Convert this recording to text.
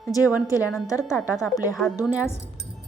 जेवण केल्यानंतर ताटात आपले हात धुण्यास.